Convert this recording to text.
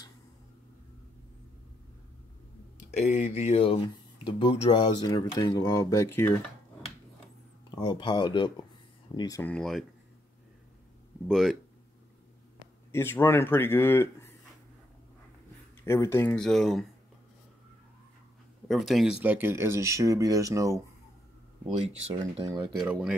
The boot drives and everything are all back here, all piled up. I need some light, but it's running pretty good. Everything is like as it should be. There's no leaks or anything like that. I went ahead.